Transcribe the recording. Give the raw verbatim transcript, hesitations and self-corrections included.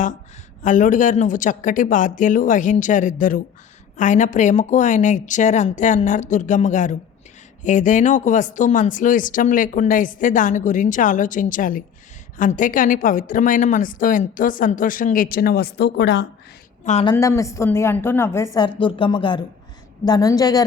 అల్లుడు గారు నువ్వు చక్కటి బాధ్యతలు వహించారిద్దరూ. ఆయన ప్రేమకు ఆయన ఇచ్చారు అంతే అన్నారు దుర్గమ్మగారు. ఏదైనా ఒక వస్తువు మనసులో ఇష్టం లేకుండా ఇస్తే దాని గురించి ఆలోచించాలి. అంతేకాని పవిత్రమైన మనసుతో ఎంతో సంతోషంగా ఇచ్చిన వస్తువు కూడా ఆనందం ఇస్తుంది అంటూ నవ్వేశారు దుర్గమ్మగారు. ధనుంజయ్ గారు.